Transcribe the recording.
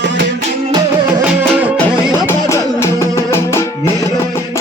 కోయిల పాటల్లో. ఏదో.